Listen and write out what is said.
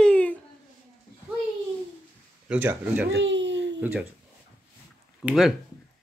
रुक जा रुक जा रुक जा रुक जा। गूगल।